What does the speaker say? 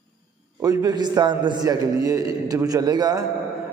Uzbekistan, रसिया के लिए interview चलेगा।